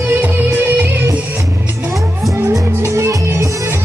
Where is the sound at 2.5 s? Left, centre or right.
Right.